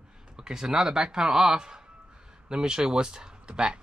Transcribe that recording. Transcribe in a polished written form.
Okay, so now the back panel off. Let me show you what's the back.